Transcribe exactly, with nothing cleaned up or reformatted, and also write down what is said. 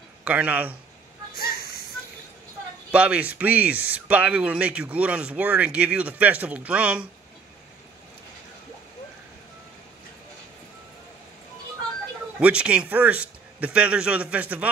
Carnal. Bobby, please. Bobby will make you good on his word and give you the festival drum. Which came first, the feathers or the festival?